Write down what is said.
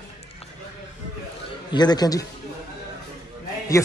ये देखें जी, ये।